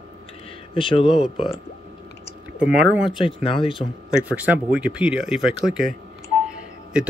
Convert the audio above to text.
It should load, but modern websites nowadays don't, like for example Wikipedia, if I click it, it